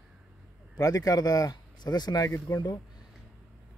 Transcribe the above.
ಪ್ರಾಧಿಕಾರದ ಸದಸ್ಯನಾಗಿದ್ದುಕೊಂಡು.